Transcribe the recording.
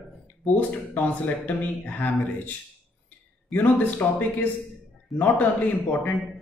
Post-tonsillectomy hemorrhage. You know, this topic is not only important